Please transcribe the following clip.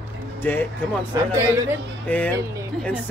Come on, say it. David. And